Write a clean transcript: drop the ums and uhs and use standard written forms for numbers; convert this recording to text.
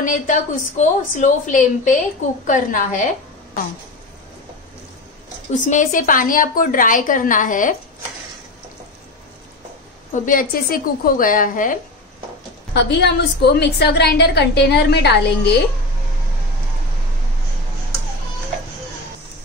होने तक उसको स्लो फ्लेम पे कुक करना है। उसमें से पानी आपको ड्राई करना है। वो भी अच्छे से कुक हो गया है। अभी हम उसको mixer grinder container में डालेंगे।